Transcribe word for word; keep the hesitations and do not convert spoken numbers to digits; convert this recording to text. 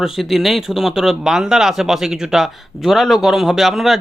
পরিস্থিতি নেই, শুধুমাত্র মালদার আশেপাশে কিছুটা জোরালো গরম হবে। আপনারা।